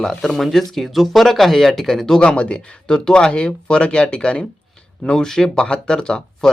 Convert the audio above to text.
तर म्हणजेच की जो फरक आहे या ठिकाणी दोघांमध्ये, तर तो आहे फरक या ठिकाणी 972चा फरक.